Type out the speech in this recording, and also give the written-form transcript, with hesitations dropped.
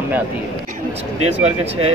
में आती है। देश भर के 6।